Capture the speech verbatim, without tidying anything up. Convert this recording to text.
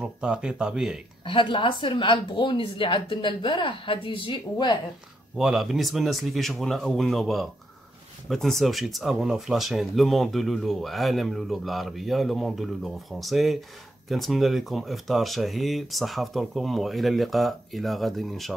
طاقي طبيعي. هاد العصير مع البغونيز اللي عندنا البارح غادي يجي واعر. Voilà، بالنسبة للناس اللي كيشوفونا أول نوبه، ما تنساوش تابوناو في la chaîne Le Monde de Loulou، عالم لولو بالعربية، Le Monde de Loulou en français. كنتمنى لكم افطار شهي، بصحة فطوركم، وإلى اللقاء إلى غد ان شاء.